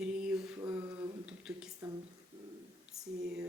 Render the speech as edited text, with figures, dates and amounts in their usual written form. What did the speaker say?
Тобто якісь там ці.